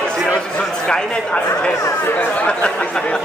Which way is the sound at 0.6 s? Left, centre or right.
Centre.